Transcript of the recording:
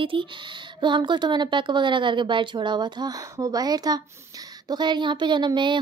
थी। रोहान को तो मैंने पैक वगैरह करके बाहर छोड़ा हुआ था, वो बाहर था। तो खैर यहाँ पे जो है ना मैं।